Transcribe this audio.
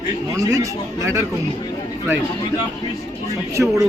Non veg platter combo price সবচেয়ে বড়।